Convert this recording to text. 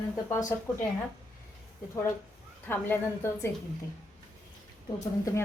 नंतर पावसात कुठे येणार ते, थोडं थांबल्यानंतरच येतील ते. तोपर्यंत मी.